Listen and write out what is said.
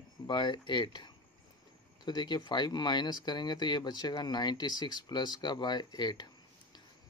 Bye 8। तो देखिए 5 minus करेंगे तो ये बचेगा 96 प्लस का बाय 8।